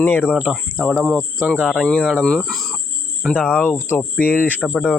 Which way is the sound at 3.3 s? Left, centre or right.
Centre.